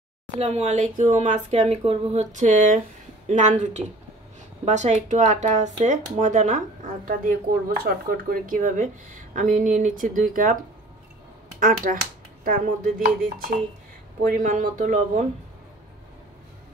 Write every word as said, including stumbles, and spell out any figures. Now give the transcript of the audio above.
আসসালামু আলাইকুম। আজকে আমি করব হচ্ছে নান রুটি। বাসায় একটু আটা আছে, ময়দা না, আটা দিয়ে করব শর্টকাট করে কিভাবে। আমি নিয়ে নিচ্ছি দুই কাপ আটা, তার মধ্যে দিয়ে দিচ্ছি পরিমাণ মতো লবণ।